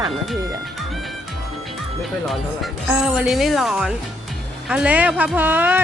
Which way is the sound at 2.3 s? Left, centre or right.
Centre.